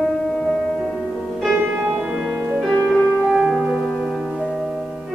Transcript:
(no speech)